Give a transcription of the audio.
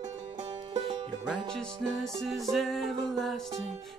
Your righteousness is everlasting.